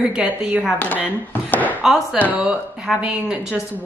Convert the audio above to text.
Forget that you have them in. Also, having just